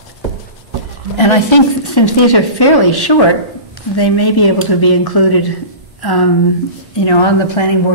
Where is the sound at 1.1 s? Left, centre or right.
Left.